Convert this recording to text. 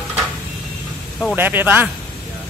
Ô, đẹp vậy ta.